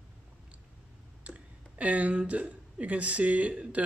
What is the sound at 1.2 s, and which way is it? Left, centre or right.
Speech, right.